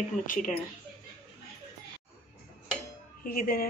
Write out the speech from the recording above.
ಮುಚ್ಚಿಡೋಣ. ಈಗ ಇದನ್ನು.